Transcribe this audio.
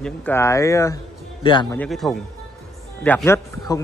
Những cái đèn và những cái thùng đẹp nhất, không.